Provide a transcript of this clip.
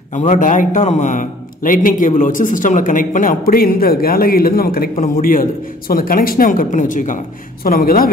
நம்மளால் டேரெக்டாக நம்ம லைட்னிங் கேபிளை வச்சு சிஸ்டமில் கனெக்ட் பண்ணி அப்படியே இந்த கேலரியிலேருந்து நம்ம கனெக்ட் பண்ண முடியாது. ஸோ அந்த கனெக்ஷனை அவங்க கட் பண்ணி வச்சுருக்காங்க. ஸோ நமக்கு ஏதாவது